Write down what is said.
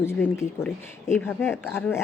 বুঝবেন কী করে? এইভাবে আরও।